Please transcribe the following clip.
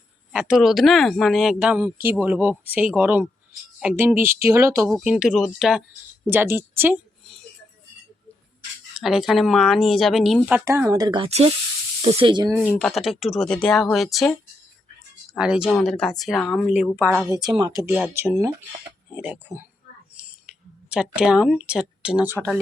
এত রোদ না, মানে একদম কি বলবো, সেই গরম। একদিন বৃষ্টি হলো, তবু কিন্তু রোদটা যা দিচ্ছে। আর এখানে মা নিয়ে যাবে নিম পাতা আমাদের গাছের, তো সেই জন্য নিম পাতাটা একটু রোদে দেওয়া হয়েছে। আর এই যে আমাদের গাছের আম লেবু পাড়া হয়েছে মাকে দেওয়ার জন্য। এই দেখো, চারটে আম, চারটে না ছটা।